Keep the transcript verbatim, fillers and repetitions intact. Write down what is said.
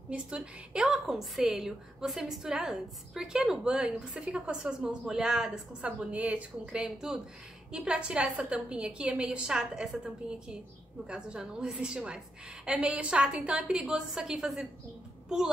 Mistura. Eu aconselho você misturar antes, porque no banho você fica com as suas mãos molhadas, com sabonete, com creme, tudo. E pra tirar essa tampinha aqui é meio chata, essa tampinha aqui, no caso já não existe mais. É meio chato, então é perigoso isso aqui fazer pular.